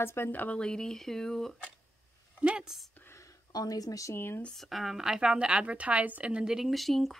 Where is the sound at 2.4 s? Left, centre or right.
Centre.